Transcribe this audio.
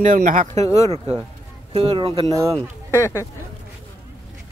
Nơng na hak hư ur kơ. Hư ur kơ nơng.